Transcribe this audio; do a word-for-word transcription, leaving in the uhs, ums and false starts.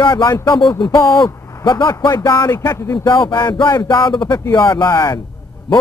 Yard line, stumbles and falls, but not quite down. He catches himself and drives down to the fifty-yard line.